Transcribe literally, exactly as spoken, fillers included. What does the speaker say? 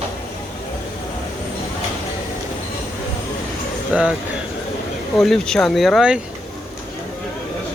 Так, Олівчаний рай.